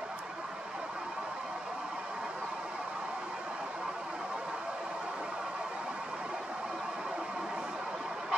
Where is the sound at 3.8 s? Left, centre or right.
Right.